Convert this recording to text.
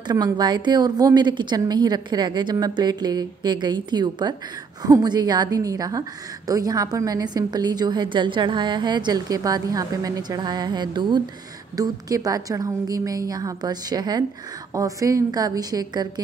मंगवाए थे और वो मेरे किचन में ही रखे रह गए। जब मैं प्लेट ले के गई थी ऊपर, वो मुझे याद ही नहीं रहा। तो यहाँ पर मैंने सिंपली जो है जल चढ़ाया है। जल के बाद यहाँ पे मैंने चढ़ाया है दूध। दूध के बाद चढ़ाऊंगी मैं यहाँ पर शहद और फिर इनका अभिषेक करके।